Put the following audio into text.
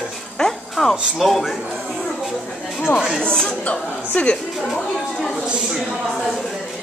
え How? Slowly. もうすぐ。すぐ。